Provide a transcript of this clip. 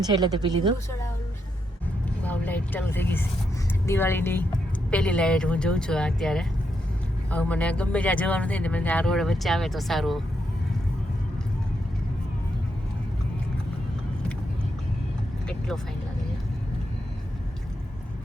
છે એટલે તે પી લીધું. વાવ, લાઈટ ચાલુ થઈ ગઈ છે. દિવાળીની પહેલી લાઈટ હું જોઉં છું અત્યારે. હવે મને ગમે ત્યાં જવાનું થાય ને, મને આ રોડ વચ્ચે આવે તો સારું. કેટલો ફાઇન લાગે છે.